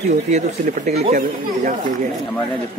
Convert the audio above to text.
होती है तो उससे निपटने के लिए क्या इंतजाम किए गए हैं? हमारे यहाँ।